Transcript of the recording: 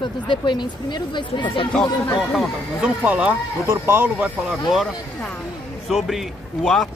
Dos depoimentos, primeiro do ex-presidente Calma, calma, calma, calma. Nós vamos falar, o doutor Paulo vai falar agora sobre o ato.